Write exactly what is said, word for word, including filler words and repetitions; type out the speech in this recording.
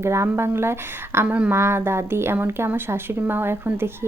গ্রাম বাংলায় আমার মা, দাদি, এমনকি আমার শাশুড়ি মাও এখন দেখি।